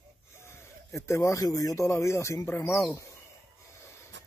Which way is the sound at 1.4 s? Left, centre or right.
Left.